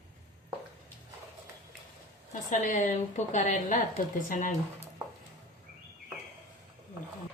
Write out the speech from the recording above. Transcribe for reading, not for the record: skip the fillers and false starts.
ಮಸಾಲೆ, ಉಪ್ಪು, ಖಾರ ಎಲ್ಲ ಹತ್ತುತ್ತೆ ಚೆನ್ನಾಗಿ.